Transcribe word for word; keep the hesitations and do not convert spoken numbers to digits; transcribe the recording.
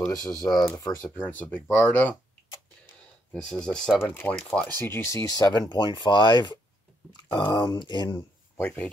So this is uh, the first appearance of Big Barda. This is a seven point five C G C seven point five um, in white page.